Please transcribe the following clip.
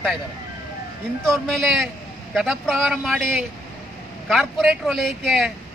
ಇದ್ದಾರೆ. ಇಂಥವ್ರ ಮೇಲೆ ಗದಪ್ರಹಾರ ಮಾಡಿ ಕಾರ್ಪೊರೇಟ್ ವಲಯಕ್ಕೆ.